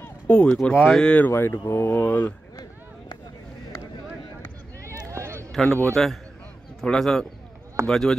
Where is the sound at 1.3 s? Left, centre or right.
Left.